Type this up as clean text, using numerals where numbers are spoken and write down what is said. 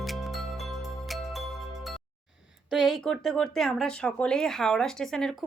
তো এই করতে করতে আমরা সকলেই হাওড়া স্টেশনের খুব